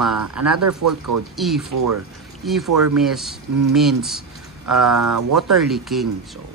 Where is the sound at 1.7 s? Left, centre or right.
Right.